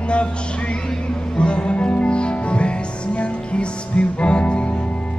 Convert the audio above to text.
Навчила веснянки співати.